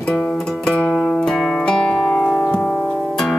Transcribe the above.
(no speech)